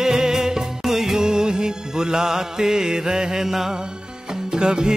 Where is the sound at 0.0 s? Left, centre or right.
Centre.